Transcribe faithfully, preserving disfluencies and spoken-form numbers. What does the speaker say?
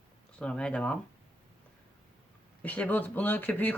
Sulamaya devam. İşte bu, bunu köpüğü.